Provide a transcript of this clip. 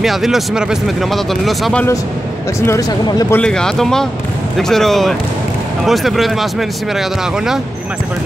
Μία δήλωση, σήμερα παίζετε με την ομάδα των Los Άμπαλος. Εντάξει, νωρίς ακόμα, βλέπω λίγα άτομα. Δεν ξέρω πώς είστε προετοιμασμένοι σήμερα για τον αγώνα. Είμαστε.